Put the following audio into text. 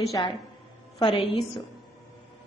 Fora isso.